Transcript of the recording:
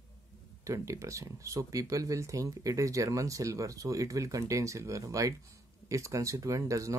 20%. So people will think it is German silver, so it will contain silver, while its constituent does not.